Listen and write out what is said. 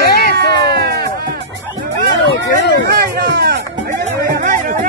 ¡Eso! ¡Cuidado, cuidado!